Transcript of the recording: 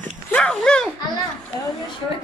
Meow, meow.